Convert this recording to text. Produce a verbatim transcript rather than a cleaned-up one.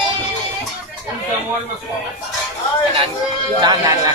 อันนั้นด้านนั้นนะ。